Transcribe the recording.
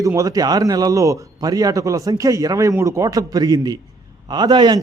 మొదటి 6 నెలల్లో పర్యాటకుల సంఖ్య 23 కోట్లకు పెరిగింది. ఆదాయం.